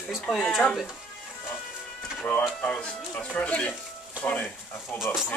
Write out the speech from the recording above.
Who's playing the trumpet? Well, I was trying to be funny. I pulled up.